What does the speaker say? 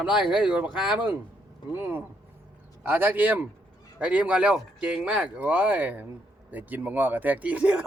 ำไรเฮ้ยอยู่ปากคามึง เอา tag team tag team กันเร็วเก่งมากโอ้ย ได้กินบังงอกับ tag team เดียว